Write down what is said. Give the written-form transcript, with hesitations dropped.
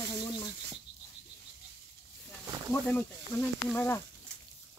ทางนู้นมา มดได้มันนั่นใช่ไหมล่ะ